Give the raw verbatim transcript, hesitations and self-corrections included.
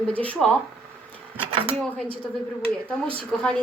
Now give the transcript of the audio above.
Będzie szło. Z miłą chęcią to wypróbuję. To musi, kochani.